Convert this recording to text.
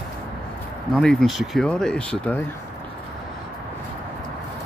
Not even security today.